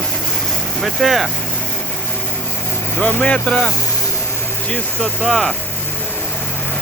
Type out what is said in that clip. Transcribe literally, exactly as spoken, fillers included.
Мете. Два метра. Чистота.